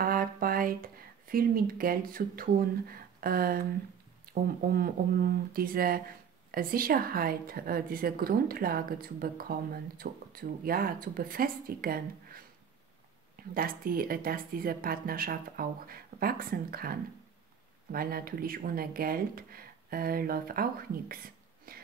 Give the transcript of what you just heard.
Arbeit, viel mit Geld zu tun, um diese Sicherheit, diese Grundlage zu bekommen, zu befestigen, dass diese Partnerschaft auch wachsen kann. Weil natürlich ohne Geld läuft auch nichts.